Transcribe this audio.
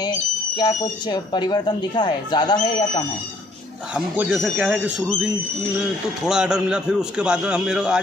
क्या कुछ परिवर्तन दिखा है, ज़्यादा है या कम है? हमको जैसे क्या है कि शुरू दिन तो थोड़ा ऑर्डर मिला, फिर उसके बाद में हम मेरे आज।